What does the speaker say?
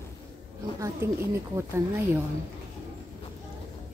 Ang ating inikutan ngayon.